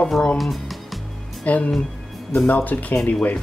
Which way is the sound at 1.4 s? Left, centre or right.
Left.